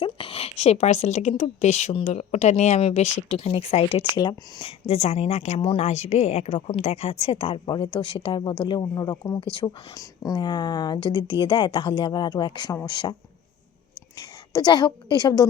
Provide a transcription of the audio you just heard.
সেই পার্সেলটা কিন্তু বেশ সুন্দর। ওটা নিয়ে আমি বেশ একটুখানি এক্সাইটেড ছিলাম যে জানি না কেমন আসবে, একরকম দেখাচ্ছে, তারপরে তো সেটার বদলে অন্যরকমও কিছু যদি দিয়ে দেয় তাহলে আবার আরও এক সমস্যা। তো যাই হোক, এইসব।